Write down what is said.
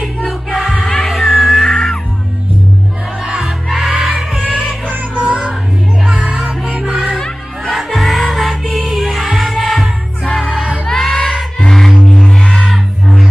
Rindukan. Jika memang kau telah tiada sahabat.